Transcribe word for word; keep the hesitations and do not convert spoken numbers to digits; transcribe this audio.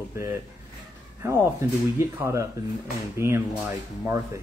Bit. How often do we get caught up in, in being like Martha?